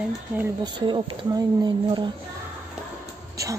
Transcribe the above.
Либосҳои оптом инора.